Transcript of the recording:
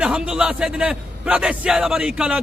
Hamdullah സയ്യിദിനെ പ്രതിഷേധമറിയിക്കാൻ.